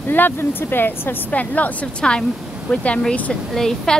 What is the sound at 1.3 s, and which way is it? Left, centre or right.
Speech, left.